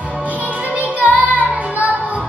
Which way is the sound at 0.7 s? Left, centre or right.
Right.